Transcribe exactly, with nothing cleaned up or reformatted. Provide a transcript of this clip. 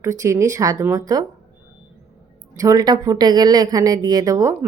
একটু চিনি স্বাদ মতো। ঝোলটা ফুটে গেলে এখানে দিয়ে দেবো।